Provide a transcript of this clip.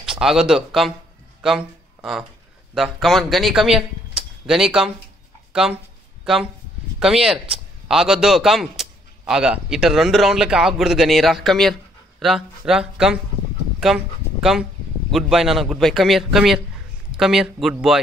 ఆగొద్దు, come come the come on Gani, come here Gani, come come come come here. ఆగొద్దు, come. ఆగా, ఇట రెండు రౌండ్లకి ఆగకూడదు గని. రా, come here, రా రా, come come come. Good boy నాన్న, good boy. Come here, come here, come here, good boy.